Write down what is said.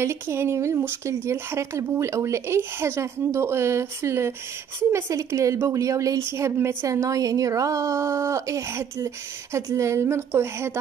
اللي كيعاني من المشكل ديال حريق البول او لا اي حاجة عنده في المسالك البوليه ولا التهاب المثانه، يعني رائع هاد المنقوع هذا.